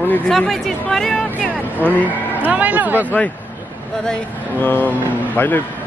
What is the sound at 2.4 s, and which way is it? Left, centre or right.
Speech, right.